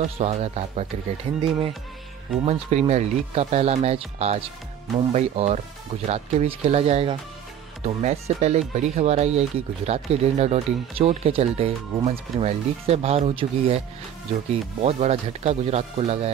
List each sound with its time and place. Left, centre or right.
0.0 s speech: right
2.4 s speech: right